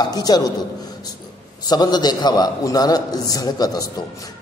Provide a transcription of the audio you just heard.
बाकीच्या ऋतूत सबंध देखावा उन्हानं झळकत असतो.